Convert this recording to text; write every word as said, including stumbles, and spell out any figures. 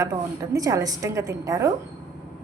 బాగుంటుంది, చాలా ఇష్టంగా తింటారు.